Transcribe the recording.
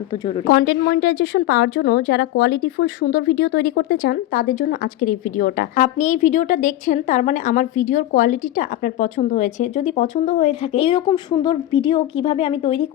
জরুরি। Content monetization পাওয়ার জন্য যারা কোয়ালিটিফুল সুন্দর ভিডিও তৈরি করতে চান, তাদের জন্য আজকের এই ভিডিওটা। আপনি এই ভিডিওটা দেখছেন, তার মানে আমার ভিডিওর কোয়ালিটিটা আপনার পছন্দ হয়েছে। যদি পছন্দ হয়ে থাকে, এইরকম সুন্দর ভিডিও কিভাবে আমি তৈরি